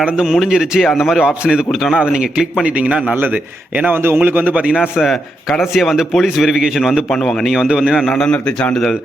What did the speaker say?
நடந்து முடிஞ்சிருச்சு அந்த மாதிரி ஆப்ஷன் இது கொடுத்தோன்னா அதை நீங்கள் கிளிக் பண்ணிட்டீங்கன்னா நல்லது. ஏன்னா வந்து உங்களுக்கு வந்து பார்த்தீங்கன்னா கடைசியாக வந்து போலீஸ் வெரிஃபிகேஷன் வந்து பண்ணுவாங்க. நீங்கள் வந்து பார்த்தீங்கன்னா நன்னடத்தை சான்றிதழ்.